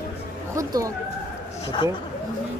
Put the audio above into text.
Хот-дог. Хот-дог?